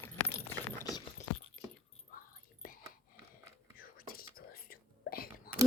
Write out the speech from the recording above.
Bakayım bakayım bakayım bakayım. Vay be. Şuradaki gözlük elmas.